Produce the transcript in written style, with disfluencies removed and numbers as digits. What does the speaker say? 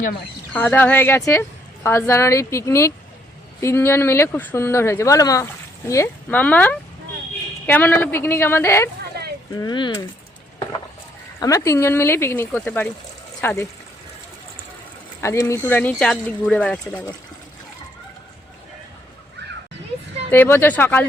খাওয়া দাওয়া হয়ে গেছে, 1 জানুয়ারি পিকনিক তিনজন মিলে খুব সুন্দর হয়েছে। বলো মা, ইয়ে মাম্মা কেমন হলো পিকনিক আমাদের? আমরা তিনজন মিলেই পিকনিক করতে পারি ছাদে। আর যে মিতুরানি চারদিক ঘুরে বেড়াচ্ছে দেখো। তো এবছর সকাল।